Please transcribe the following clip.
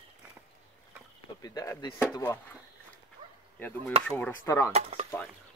То піде десь то. Я думаю, що в ресторан десь файно.